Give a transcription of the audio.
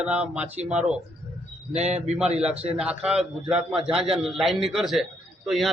માછીમારો ને બીમારી લાગશે અને આખા ગુજરાતમાં જ્યાં જ્યાં લાઈન નીકળશે તો અહીંયા.